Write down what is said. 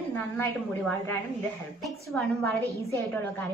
നന്നായിട്ട് മുടി വളരാനും ഇത് ഹെൽപ്പ്. നെക്സ്റ്റ് വണ്ണും വളരെ ഈസി ആയിട്ടുള്ള കാര്യം.